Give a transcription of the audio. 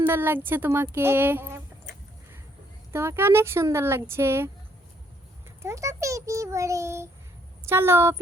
সুন্দর লাগছে তোমাকে, তোমাকে অনেক সুন্দর লাগছে। চলো।